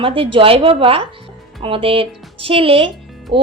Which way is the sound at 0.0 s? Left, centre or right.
Right.